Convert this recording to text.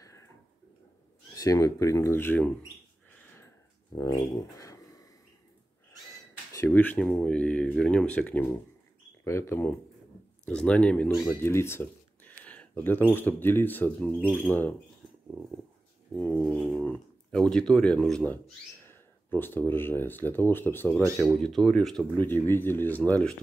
Все мы принадлежим Всевышнему и вернемся к Нему. Поэтому знаниями нужно делиться. А для того, чтобы делиться, нужно аудитория нужна, просто выражаясь. Для того, чтобы собрать аудиторию, чтобы люди видели, знали, что